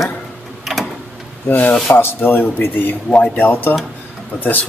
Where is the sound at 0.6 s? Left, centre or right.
Centre.